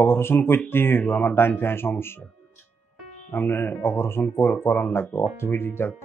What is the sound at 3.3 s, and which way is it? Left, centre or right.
Speech, left.